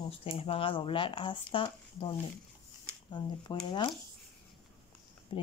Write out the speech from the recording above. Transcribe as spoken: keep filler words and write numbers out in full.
Ustedes van a doblar hasta donde, donde puedan.